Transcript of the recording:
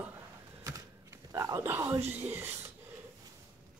Oh no, Jesus.